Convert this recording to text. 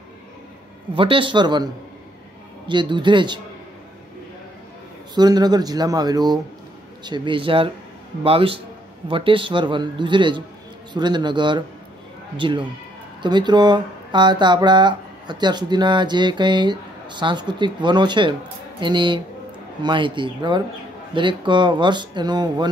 Vateshwar one, જે દુધરેજ સુરેન્દ્રનગર જિલ્લામાં આવેલું છે. 2022, વટેશ્વર વન, દુધરેજ, સુરેન્દ્રનગર જિલ્લો. તો મિત્રો, આ હતા આપણા અત્યાર સુધીના જે કંઈ સાંસ્કૃતિક વનો છે એની માહિતી, બરાબર? દરેક વર્ષ એનું વન.